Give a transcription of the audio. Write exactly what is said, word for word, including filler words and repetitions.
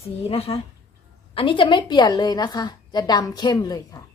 สีนะคะ อันนี้จะไม่เปลี่ยนเลยนะคะ จะดำเข้มเลยค่ะ